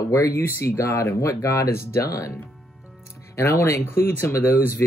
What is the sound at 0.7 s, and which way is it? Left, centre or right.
Speech, left.